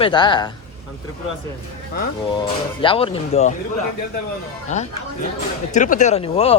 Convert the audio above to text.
ಆಯ್ತಾ? ತ್ರಿಪುರಾ. ಓ, ಯಾವ ಊರು ನಿಮ್ದು? ತಿರುಪತಿಯವರ ನೀವು?